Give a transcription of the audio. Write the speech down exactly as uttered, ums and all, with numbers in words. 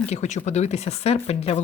Хочу подивитися серпень для.